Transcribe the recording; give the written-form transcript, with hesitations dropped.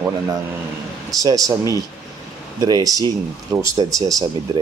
Ko na ng sesame dressing, roasted sesame dressing.